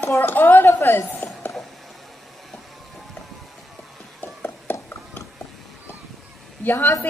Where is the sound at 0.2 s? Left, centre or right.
Left.